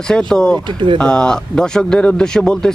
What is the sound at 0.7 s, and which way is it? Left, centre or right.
Speech, right.